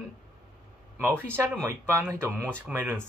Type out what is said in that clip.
まあ、オフィシャルも一般の人も申し込めるんです。